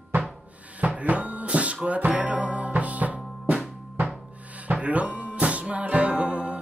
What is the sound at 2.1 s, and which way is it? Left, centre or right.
Music, right.